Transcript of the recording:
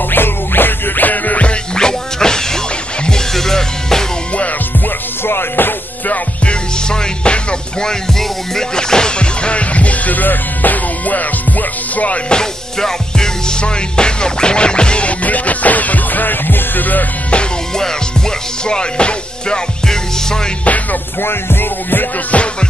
Little nigga, and it ain't no tape. Look at that little ass west side, no doubt, insane in the brain, little nigga serving cane. Look at that little ass west side, no doubt, insane in the brain, little nigga serving cane. Look at that little ass west side, no doubt, insane in the brain, little nigga serving.